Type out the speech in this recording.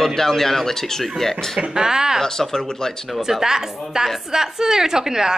Gone down the analytics route yet. But that's something I would like to know about. So that's what they were talking about.